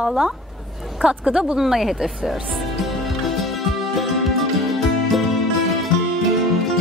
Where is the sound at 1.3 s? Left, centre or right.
Centre.